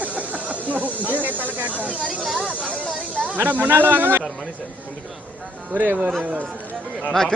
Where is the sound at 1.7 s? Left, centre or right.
Right.